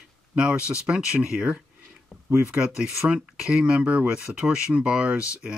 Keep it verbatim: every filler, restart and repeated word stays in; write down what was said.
Now our suspension here, we've got the front K-member with the torsion bars.